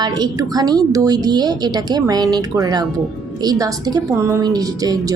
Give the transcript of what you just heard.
আর একটুখানি দই দিয়ে এটাকে ম্যারিনেট করে রাখবো এই 10 থেকে 15 মিনিটের জন্য।